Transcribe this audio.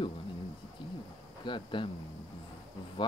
I mean, you goddamn.